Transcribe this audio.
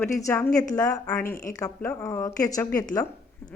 जाम घेतला आणि एक आपलं केचप घेतलं.